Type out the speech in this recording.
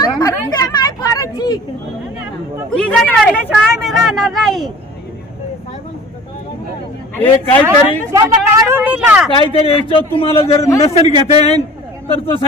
भरून द्या माय पोराची. इज्जत भरल्याशिवाय मी राहणार नाही. हे काहीतरी त्यांना काढून दिला. काहीतरी याच्यावर तुम्हाला जर नसेल घेता येईल तर तो.